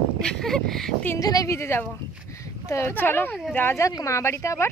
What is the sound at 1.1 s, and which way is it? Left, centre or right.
Speech, left.